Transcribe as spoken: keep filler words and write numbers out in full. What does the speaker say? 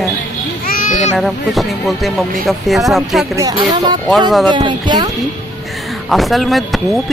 लेकिन अरहम कुछ नहीं बोलते। मम्मी का फेस आप देख रही है तो और ज़्यादा थक गई थी। असल में धूप।